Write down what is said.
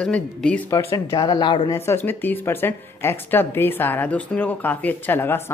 इसमें 20% ज़्यादा लाउडनेस है, इसमें 30% एक्स्ट्रा बेस आ रहा है। दोस्तों मेरे को काफ़ी अच्छा लगा।